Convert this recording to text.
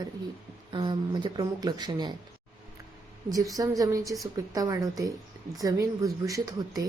ही म्हणजे प्रमुख लक्षणे आहेत. जिप्सम जमिनीची सुपीकता वाढवते, जमीन भुसभुशीत होते.